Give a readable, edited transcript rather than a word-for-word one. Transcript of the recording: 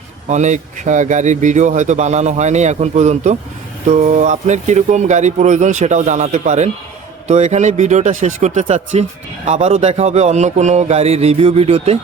অনেক গাড়ির ভিডিও হয়তো বানানো হয়নি এখন পর্যন্ত। তো আপনার কীরকম গাড়ি প্রয়োজন সেটাও জানাতে পারেন। তো এখানে ভিডিওটা শেষ করতে চাচ্ছি। আবারও দেখা হবে অন্য কোনো গাড়ির রিভিউ ভিডিওতে।